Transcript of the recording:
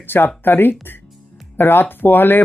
4 তারিখ রাত পোহালে।